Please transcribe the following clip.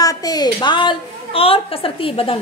आते बाल और कसरती बदन।